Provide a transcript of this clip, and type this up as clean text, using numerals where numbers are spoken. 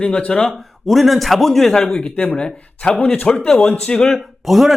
것처럼 우리는 자본주의에 살고 있기 때문에 자본주의 절대 원칙을 벗어날